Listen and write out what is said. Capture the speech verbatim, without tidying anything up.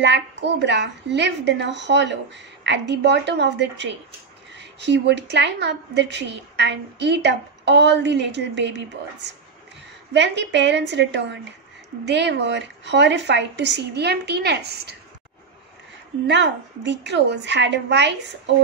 Black cobra lived in a hollow at the bottom of the tree. He would climb up the tree and eat up all the little baby birds. When the parents returned, they were horrified to see the empty nest. Now the crows had a wise old